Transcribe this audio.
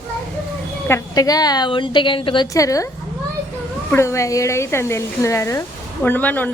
కరెక్ట్గా 1 గంటకు వచ్చారు. ఇప్పుడు 7 అవుతుంది, వెళ్తున్నారు. ఉండమని.